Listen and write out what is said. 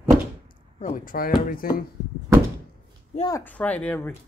Really tried everything. Yeah, I tried every.